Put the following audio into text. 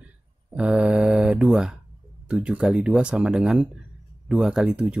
2. 7 kali 2 sama dengan 2 kali 7.